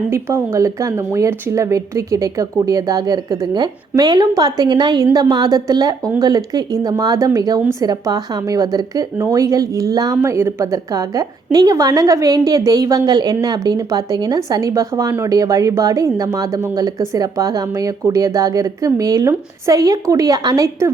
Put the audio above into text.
கண்டிப்பாக உங்களுக்கு அந்த முயற்சியில் வெற்றி கிடைக்கக்கூடியதாக இருக்குதுங்க. மேலும் பார்த்தீங்கன்னா இந்த மாதத்தில் உங்களுக்கு இந்த மாதம் மிகவும் சிறப்பாக அமைவதற்கு நோய்கள் இல்லாமல் இருப்பதற்காக நீங்கள் வணங்க வேண்டிய தெய்வங்கள் என்ன அப்படின்னு பார்த்தீங்கன்னா சனி பகவானுடைய வழிபாடு இந்த மாதம் உங்களுக்கு சிறப்பாக அமையக்கூடியதாக இருக்குது. மேலும் செய்யக்கூடிய அனைத்து